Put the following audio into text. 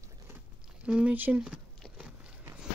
Onun için.